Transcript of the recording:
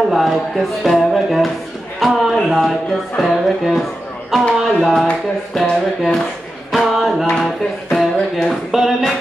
Like asparagus, I like asparagus, I like asparagus, I like asparagus, but it makes